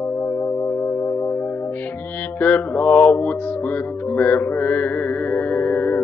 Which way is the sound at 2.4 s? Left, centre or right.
Left.